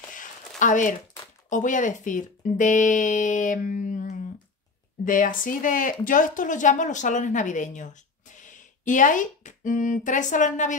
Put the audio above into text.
A ver, os voy a decir, yo estos los llamo los salones navideños. Y hay tres salones navideños.